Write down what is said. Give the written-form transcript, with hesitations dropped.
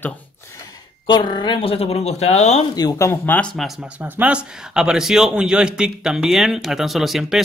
Corremos esto por un costado y buscamos más, más, más, más, más. Apareció un joystick también a tan solo 100 pesos.